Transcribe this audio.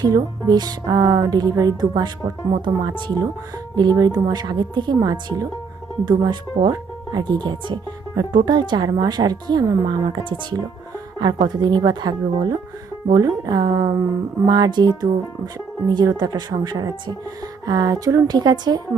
ছিল বেশ, ডেলিভারি 2 মাস পর মতো মা ছিল, ডেলিভারি 2 মাস আগের থেকে মা ছিল, 2 মাস পর আর কি গেছে। মানে টোটাল 4 মাস আর কি আমার মা আমার কাছে ছিল। আর কতদিনই বা থাকবে বলুন, মার যেহেতু নিজেরও তো একটা সংসার আছে। চলুন ঠিক আছে।